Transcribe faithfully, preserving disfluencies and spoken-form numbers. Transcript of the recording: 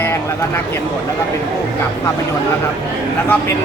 งแล้วก็นักเขียนบทแล้วก็เป็นผู้กำกับภาพยนตร์นะครับ แล้วก็เป็น